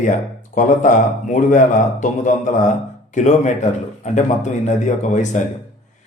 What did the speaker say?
కొలత 3900 కిలోమీటర్లు. అంటే మొత్తం ఈ నది యొక్క వైశాల్యం.